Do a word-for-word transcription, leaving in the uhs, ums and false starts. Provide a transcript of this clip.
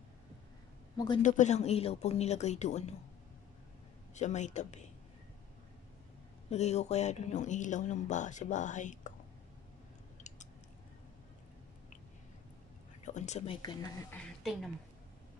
Maganda palang ilaw pag nilagay doon, oh. Sa may tabi. Lagay ko kaya doon yung ilaw ng ba sa bahay ko. Doon sa may ganun. Tingnan mo.